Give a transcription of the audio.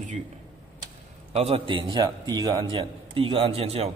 据，然后再点一下第一个按键，第一个按键叫。